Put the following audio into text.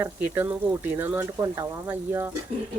ഇറക്കിയിട്ടൊന്നും കൂട്ടീന്നൊന്നും കൊണ്ട് കൊണ്ടുപോകാൻ വയ്യോ.